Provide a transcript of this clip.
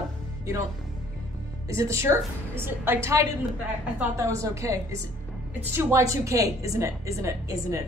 You don't... Is it the shirt? Is it? I tied it in the back. I thought that was okay. Is it? It's too Y2K, isn't it? Isn't it? Isn't it?